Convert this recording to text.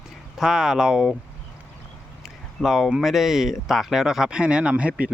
ถ้าเราไม่ได้ตากแล้วนะครับ ให้แนะนำให้ปิด